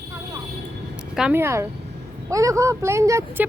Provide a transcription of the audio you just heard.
Come here. ওই দেখো plane যাচ্ছে।